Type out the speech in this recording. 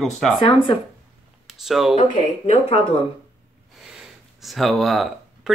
Stop. Sounds of. So okay, no problem. So, pretty.